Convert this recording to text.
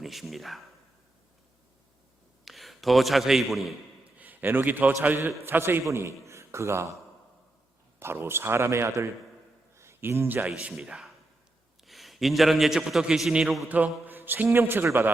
분이십니다. 더 자세히 보니, 에녹이 더 자세히 보니 그가 바로 사람의 아들 인자이십니다. 인자는 옛적부터 계신 이로부터 생명책을 받아.